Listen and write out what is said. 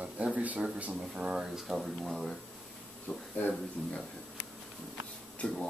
Every surface on the Ferrari is covered in leather, so everything got hit. It took a long